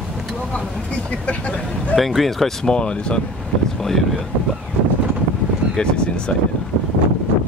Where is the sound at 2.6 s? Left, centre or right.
Centre.